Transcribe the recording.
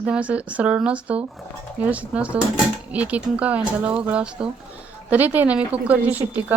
एकदम असं सरळ नसतो, व्यवस्थित नसतो, एक एक का त्याला वगळं असतो. तरी ते ना मी कुकरची शिट्टी.